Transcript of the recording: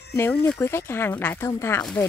Nếu như quý khách hàng đã thông thạo về